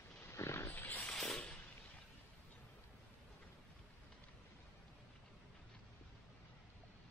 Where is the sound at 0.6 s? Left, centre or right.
Left.